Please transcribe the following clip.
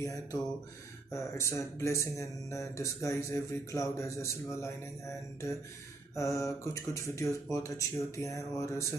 हैं, तो it's a blessing in disguise, every cloud has a silver lining and कुछ कुछ वीडियोस बहुत अच्छी होती हैं और।